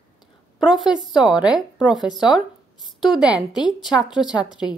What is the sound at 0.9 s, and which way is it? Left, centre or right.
Speech, centre.